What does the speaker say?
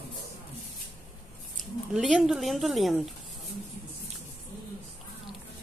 Lindo, lindo, lindo.